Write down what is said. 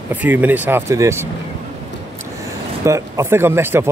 a few minutes after this. But I think I messed up.